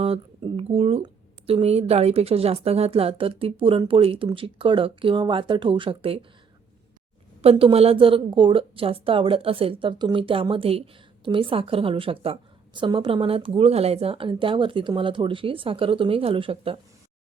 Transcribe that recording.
गूळ तुम्ही डाळीपेक्षा जास्त घातला तर ती पुरणपोळी तुमची कडक किंवा वातट होऊ शकते. पण तुम्हाला जर गोड जास्त आवडत असेल तर तुम्ही त्यामध्ये साखर घालू शकता. समप्रमाणात गूळ घालायचा आणि त्यावरती तुम्हाला थोडीशी साखर तुम्ही घालू शकता.